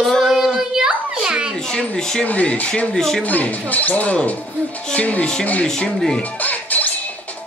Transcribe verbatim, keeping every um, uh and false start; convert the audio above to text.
Oyunun yok mu yani? Şimdi, şimdi, şimdi, şimdi, şimdi. Soru. Şimdi, şimdi, şimdi.